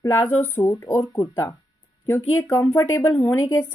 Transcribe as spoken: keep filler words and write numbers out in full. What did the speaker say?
Palazzo suit और कुर्ता, क्योंकि ये कंफर्टेबल होने के।